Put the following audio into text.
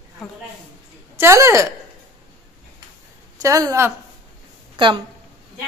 चल चल अब कम।